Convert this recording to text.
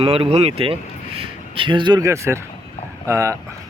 মরুভূমিতে খেজুর গাছের।